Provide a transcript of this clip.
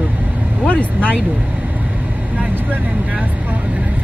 What is NIDO? Nigerian and Diaspora Organization.